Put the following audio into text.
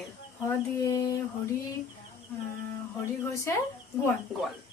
হ দিয়ে হরি, হরি ঘোষের গোয়াল। গোয়াল।